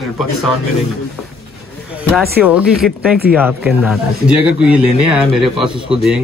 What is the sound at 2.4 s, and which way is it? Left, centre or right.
Speech, centre.